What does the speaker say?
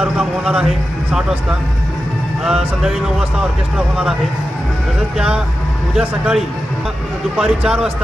काम होणार आहे 7 वाजता. संध्याकाळी 9 वाजता ऑर्केस्ट्रा होणार आहे. तसंच त्या उद्या सकाळी दुपारी 4 वाजता.